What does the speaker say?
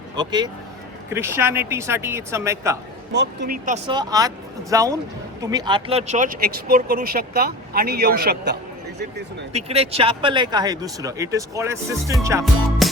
Okay, ख्रिश्चॅनिटीसाठी it's a Mecca. मग तुम्ही तसं आत जाऊन तुम्ही आतलं चर्च एक्सप्लोर करू शकता आणि येऊ शकता. तिकडे चॅपल एक आहे दुसरं, it is called as Sistine Chapel.